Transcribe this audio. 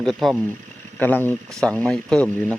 กระท่อมกำลังสั่งมาเพิ่มอยู่นะ